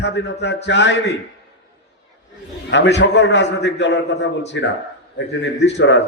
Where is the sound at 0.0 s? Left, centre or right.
Left.